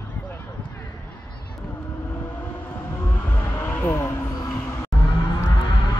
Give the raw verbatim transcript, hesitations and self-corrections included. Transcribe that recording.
Oh.